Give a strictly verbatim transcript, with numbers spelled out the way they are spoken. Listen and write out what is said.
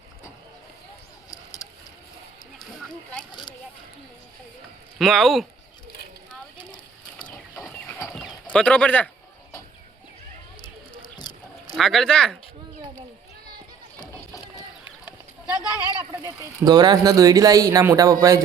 હું આવું, પત્રો પર જા, આગળ જા. ગૌરાંશના દોયડી લાવી એના મોટા પપ્પાએ.